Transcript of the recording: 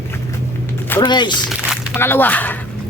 Ito na guys, pangalawa.